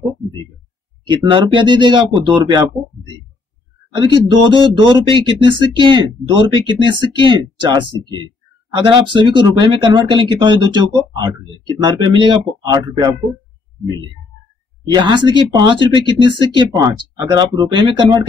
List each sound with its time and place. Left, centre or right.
1.1 s speech: centre
3.9 s speech: centre
15.0 s speech: centre